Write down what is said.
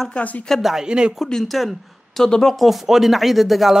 Halkaasi ka dhacay inay ku dhinteen 7 qof oo dhinacyada dagaal.